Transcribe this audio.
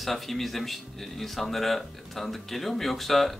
Mesela filmi izlemiş insanlara tanıdık geliyor mu yoksa?